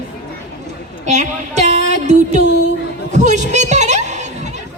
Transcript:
একটা দুটো খসবে তারা।